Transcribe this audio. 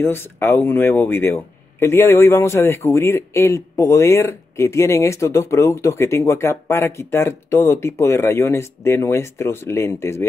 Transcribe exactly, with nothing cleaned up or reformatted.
A un nuevo video. El día de hoy vamos a descubrir el poder que tienen estos dos productos que tengo acá para quitar todo tipo de rayones de nuestros lentes.